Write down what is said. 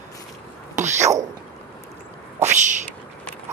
Whoosh.